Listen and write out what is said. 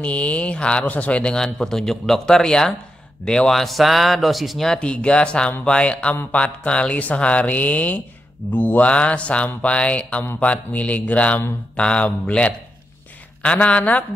Ini harus sesuai dengan petunjuk dokter ya. Dewasa dosisnya 3 sampai 4 kali sehari, 2 sampai 4 mg tablet. Anak-anak.